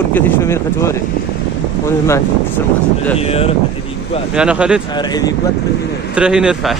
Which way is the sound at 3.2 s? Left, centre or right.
Left.